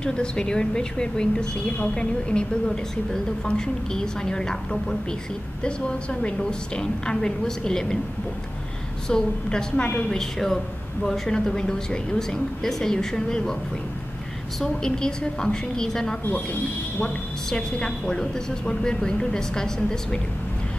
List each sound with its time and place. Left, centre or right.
0.0 s a woman's voice: centre
9.1 s a woman's voice: centre
14.6 s a woman's voice: centre